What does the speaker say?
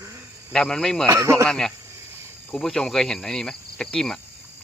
แต่มันไม่เหมือนไอ้พวกนั้นไงคุณผู้ชมเคยเห็นไอ้นี่ไหมตะกิ้มอ่ะ